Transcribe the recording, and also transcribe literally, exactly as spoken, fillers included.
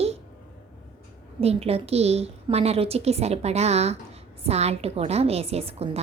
దీంట్లోకి మన రుచికి సరిపడా సాల్ట్ కూడా వేసేసుకుందాం.